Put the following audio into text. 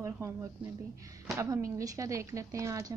और होमवर्क में भी। अब हम इंग्लिश का देख लेते हैं। आज हम।